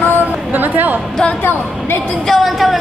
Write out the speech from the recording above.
Donatello. Donatello. Ne, Donatello.